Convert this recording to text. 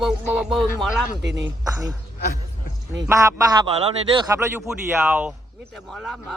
บ่เบิ่งหมอลำตินี่นี่ นี่ มาหับเอาเราในเด้อครับเราอยู่ผู้เดียว มีแต่หมอลำเอ